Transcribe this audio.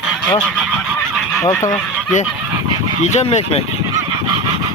Al. Al tamam. Ye. Yiyecek mi ekmek?